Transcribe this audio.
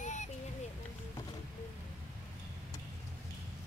ពីរនាក់នេះបង។